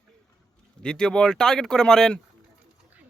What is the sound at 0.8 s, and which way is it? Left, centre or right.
Speech, centre.